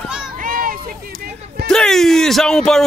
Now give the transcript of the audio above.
3-1 para o